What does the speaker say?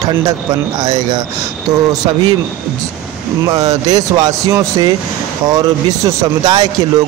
ठंडकपन आएगा। तो सभी देशवासियों से और विश्व समुदाय के लोगों।